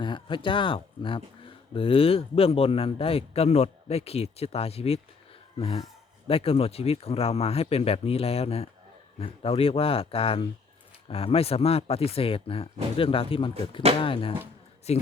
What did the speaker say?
นะฮะพระเจ้านะครับ หรือเบื้องบนนั้นได้กำหนดได้ขีดชะตาชีวิต นะฮะได้กำหนดชีวิตของเรามาให้เป็นแบบนี้แล้วนะ เราเรียกว่าการ ไม่สามารถปฏิเสธนะฮะในเรื่องราวที่มันเกิดขึ้นได้นะฮะสิ่ง